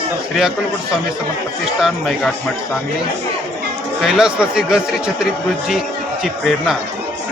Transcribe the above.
श्री अक्कलकोट स्वामी समर्थ प्रतिष्ठान, मैघाट मठ, सांगली, कैलासवासी गश्री छत्री गुरुजीची प्रेरणा.